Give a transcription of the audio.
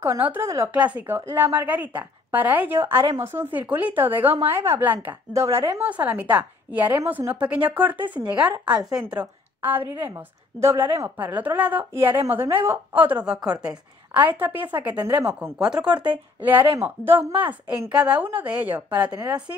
Con otro de los clásicos, la margarita. Para ello haremos un circulito de goma eva blanca, doblaremos a la mitad y haremos unos pequeños cortes sin llegar al centro. Abriremos, doblaremos para el otro lado y haremos de nuevo otros dos cortes. A esta pieza que tendremos con cuatro cortes le haremos dos más en cada uno de ellos para tener así